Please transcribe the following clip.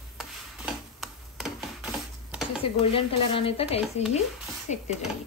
अच्छे से golden colour आने तक ऐसे ही सेकते जाइए।